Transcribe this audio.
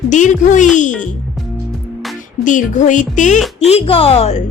দীর্ঘই, দীর্ঘইতে ঈগল।